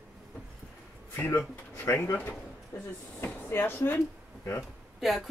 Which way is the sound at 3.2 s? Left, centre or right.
Left.